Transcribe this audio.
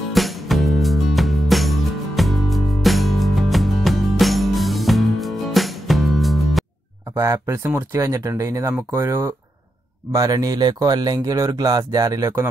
അപ്പോൾ ആപ്പിൾസ് മുറിച്ച് കഴിഞ്ഞിട്ടുണ്ട്. ഇനി നമുക്കൊരു ഭരണിയിലേക്കോ അല്ലെങ്കിൽ ഒരു ഗ്ലാസ് ജാറിലേക്കോ.